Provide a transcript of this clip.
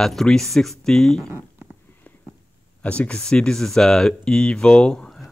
360. As you can see, this is a Evo.